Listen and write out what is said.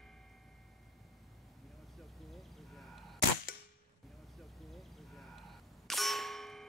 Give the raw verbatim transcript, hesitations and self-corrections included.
You know what's so cool is that. You know what's so cool is that.